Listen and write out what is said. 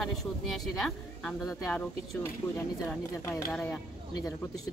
সুদ নিয়ে আসিরা আমরা যাতে আরও কিছু কইরা নিজেরা নিজের পায়ে দাঁড়াইয়া নিজেরা প্রতিষ্ঠিত।